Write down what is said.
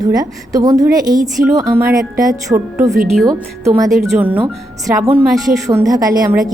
বন্ধুরা, এই ছিল আমার একটা ছোট্ট ভিডিও তোমাদের জন্য। শ্রাবণ মাসের সন্ধ্যাকালে আমরা।